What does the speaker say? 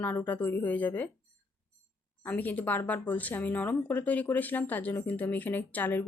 নাড়ুটা তৈরি হয়ে যাবে। আমি কিন্তু বারবার বলছি আমি নরম করে তৈরি করেছিলাম, তার জন্য কিন্তু আমি এখানে চালের।